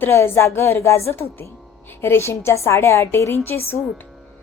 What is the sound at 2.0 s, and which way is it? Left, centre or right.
A woman's voice, left.